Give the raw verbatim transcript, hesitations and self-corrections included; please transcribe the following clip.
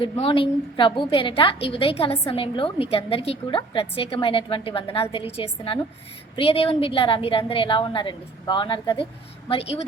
Good morning. ప్రభు పేరట ఈ ఉదయకాల సమయంలో మీకు అందరికీ కూడా ప్రత్యేకమైనటువంటి వందనాలు తెలియజేస్తున్నాను. ప్రియదేవుని బిడ్లారా, మీరందరూ ఎలా ఉన్నారండి? బాగున్నారు కదా? మరి ఈ.